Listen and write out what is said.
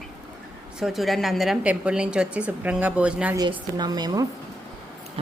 So చూడండి, అందరం temple నుంచి వచ్చి శుభ్రంగా భోజనాలు చేస్తున్నాం మేము.